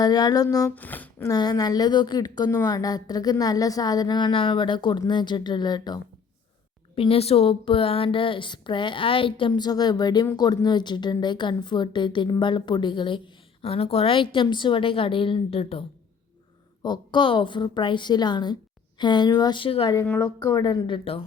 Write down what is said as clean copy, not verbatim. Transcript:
ഒരാളൊന്നും നല്ലതൊക്കെ എടുക്കൊന്നും വേണ്ട, അത്രയ്ക്ക് നല്ല സാധനങ്ങളാണ് ഇവിടെ കൊടുന്ന് വെച്ചിട്ടുള്ളത് കേട്ടോ. പിന്നെ സോപ്പ്, അങ്ങനത്തെ സ്പ്രേ, ആ ഐറ്റംസൊക്കെ ഇവിടെയും കൊടുന്ന് വെച്ചിട്ടുണ്ട്. കംഫേർട്ട്, തിരുമ്പാനുള്ള പൊടികൾ, അങ്ങനെ കുറേ ഐറ്റംസ് ഇവിടെ കടയിലുണ്ട് കേട്ടോ. ഒക്കെ ഓഫർ പ്രൈസിലാണ്. ഹാൻഡ് വാഷ് കാര്യങ്ങളൊക്കെ ഇവിടെ ഉണ്ട് കേട്ടോ.